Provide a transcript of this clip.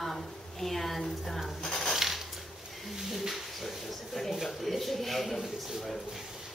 Sorry, there's a technical glitch. It's okay. I will fix it right away.